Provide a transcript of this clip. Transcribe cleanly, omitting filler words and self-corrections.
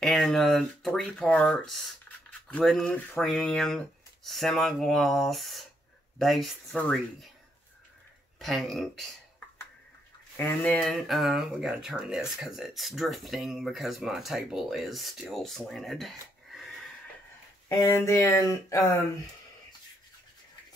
And 3 parts Glidden Premium Semi-Gloss Base 3 paint. And then we got to turn this because it's drifting because my table is still slanted. And then